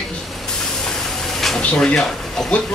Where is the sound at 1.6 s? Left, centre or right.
Centre.